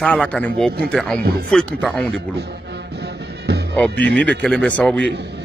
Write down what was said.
T'a la ka nin bɔ, o kun tɛ anw bolo, foyi kun tɛ anw de bolo. Ɔ bi nin de kɛlen bɛ sababu ye.